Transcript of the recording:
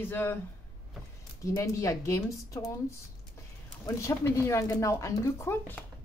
Die nennen die ja Gemstones. Und ich habe mir die dann genau angeguckt.